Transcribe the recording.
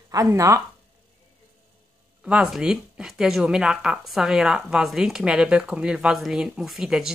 عندنا فازلين، نحتاجو ملعقة صغيرة فازلين. كما على بالكم الفازلين مفيدة.